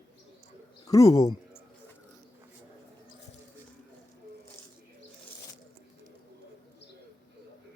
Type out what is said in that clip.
Кругом.